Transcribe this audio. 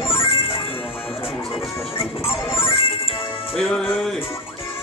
Never mind, I thought he was like a special. Wait, wait, wait, wait.